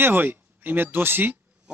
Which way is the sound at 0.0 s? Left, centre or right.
Right.